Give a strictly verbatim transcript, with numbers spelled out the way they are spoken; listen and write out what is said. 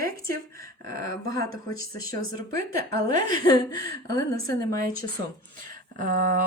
Проєктів, е, багато хочеться що зробити, але, але на все немає часу. Е,